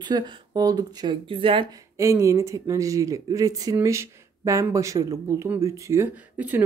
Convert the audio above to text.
Ütü oldukça güzel, en yeni teknolojiyle üretilmiş. Ben başarılı buldum bu ütüyü. Ütünün